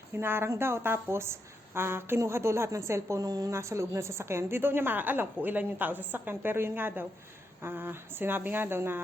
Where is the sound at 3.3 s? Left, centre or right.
Right.